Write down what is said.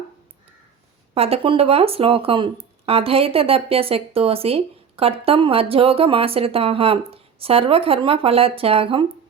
11వ శ్లోకం. అధైతదప్యశక్తోసి కర్తుం మద్యోగమాశ్రితాః సర్వకర్మఫలత్యాగం.